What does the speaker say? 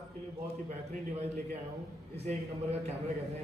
आपके लिए बहुत ही बेहतरीन डिवाइस लेके आया हूँ। इसे एक नंबर का कैमरा कहते हैं।